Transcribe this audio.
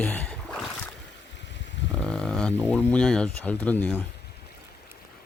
아, 노을 문양이 아주 잘 들었네요.